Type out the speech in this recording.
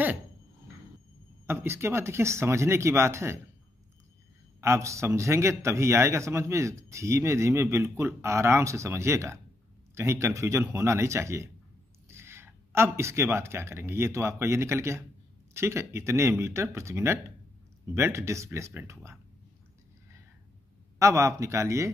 है। अब इसके बाद देखिए समझने की बात है, आप समझेंगे तभी आएगा समझ में, धीमे धीमे बिल्कुल आराम से समझिएगा, कहीं कंफ्यूजन होना नहीं चाहिए। अब इसके बाद क्या करेंगे, ये तो आपका ये निकल गया, ठीक है, इतने मीटर प्रति minute belt displacement हुआ। अब आप निकालिए।